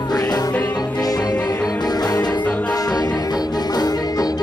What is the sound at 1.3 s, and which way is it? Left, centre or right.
Music, left.